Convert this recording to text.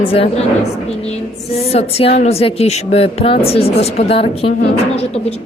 Pobrania z pieniędzy. Z socjalu, z jakiejś pracy, z gospodarki. Więc może to być.